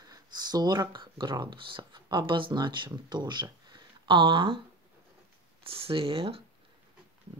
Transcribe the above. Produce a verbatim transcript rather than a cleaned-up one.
сорок градусов. Обозначим тоже А, С,